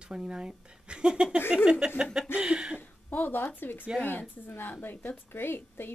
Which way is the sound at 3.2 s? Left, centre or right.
Left.